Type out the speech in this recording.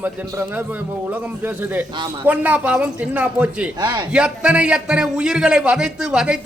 தின்றாங்க, உலகம் பேசுது. கொன்னா பாவம் தின்னா போச்சு. எத்தனை எத்தனை உயிர்களை வதைத்து வதைத்து.